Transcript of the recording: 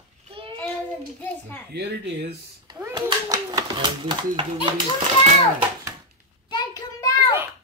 It was in this hand. Here it is. And this is the Woody's hand. That comes out.